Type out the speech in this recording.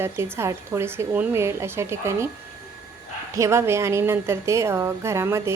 ते झाड थोडेसे ऊन मिळेल अशा ठिकाणी ठेवावे आणि नंतर ते घरामध्ये.